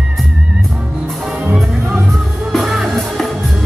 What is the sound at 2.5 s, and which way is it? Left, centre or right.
Music, centre.